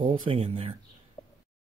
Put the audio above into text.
Whole thing in there.